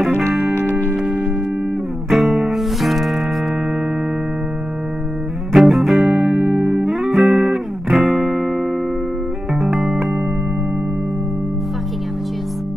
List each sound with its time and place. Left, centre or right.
0.6 s music: left
2.0 s music: centre
5.5 s music: centre